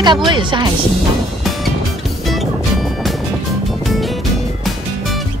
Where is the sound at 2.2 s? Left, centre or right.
Centre.